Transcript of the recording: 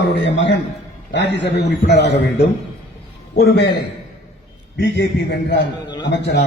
அவருடைய மகன் ராஜ்யசபை உறுப்பினராக வேண்டும். ஒருவேளை பிஜேபி வென்றால் அமைச்சராக.